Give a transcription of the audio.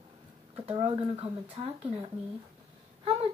But they're all gonna come attacking at me. How much?